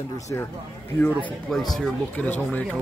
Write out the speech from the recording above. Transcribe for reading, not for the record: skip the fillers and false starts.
There, beautiful place here, looking as only.